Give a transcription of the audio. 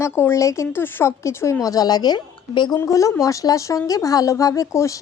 করলে কিন্তু সব কিছুই মজা লাগে। বেগুনগুলো মশলার সঙ্গে ভালোভাবে কষিয়ে।